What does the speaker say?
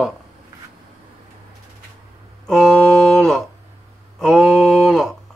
Ola. Ola.